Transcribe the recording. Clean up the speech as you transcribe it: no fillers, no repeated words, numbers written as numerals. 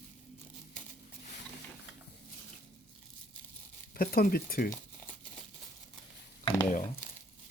패턴 비트 같네요.